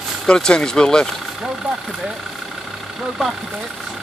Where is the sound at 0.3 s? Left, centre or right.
Centre.